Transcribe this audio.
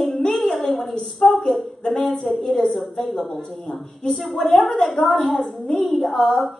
Immediately when he spoke it, the man said, it is available to him. You see, whatever that God has need of,